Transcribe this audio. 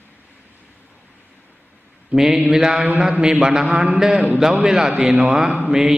මේ වෙලාවේ වුණත් මේ බණ අහන්න උදව් වෙලා තියෙනවා මේ.